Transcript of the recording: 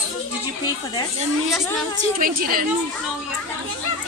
Did you pay for that? 20 rand.